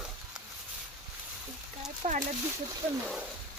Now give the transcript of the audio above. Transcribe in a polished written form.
काय पाल्यात दिसत पण नाही.